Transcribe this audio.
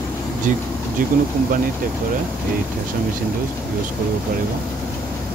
যিকোনো কোম্পানীৰ ট্ৰেক্টৰে এই থ্ৰেচাৰ মেচিনটো ইউজ কৰিব পাৰিব।